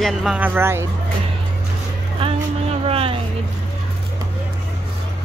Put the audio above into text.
Yan mga ride. Ang mga ride.